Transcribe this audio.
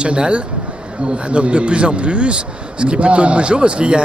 Donc de plus en plus, ce qui est plutôt une bonne chose parce qu'il y a